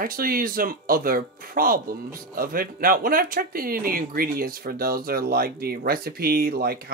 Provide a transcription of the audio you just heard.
Actually, some other problems of it. Now, when I've checked the ingredients for those, are like the recipe, like